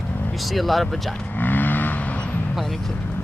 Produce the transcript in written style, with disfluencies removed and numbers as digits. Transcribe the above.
You see a lot of vagina. Plain and clear.